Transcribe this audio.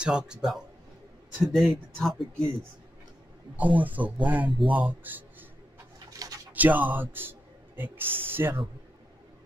Talks about. Today the topic is going for long walks, jogs, etc.